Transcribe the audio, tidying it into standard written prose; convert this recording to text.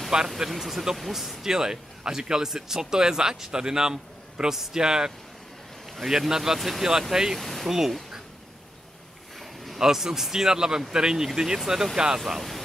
Pár vteřin, co si to pustili a říkali si, co to je zač, tady nám prostě 21letý kluk z Ústí nad Labem, který nikdy nic nedokázal.